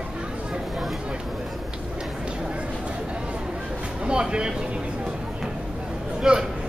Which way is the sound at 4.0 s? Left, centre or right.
Centre.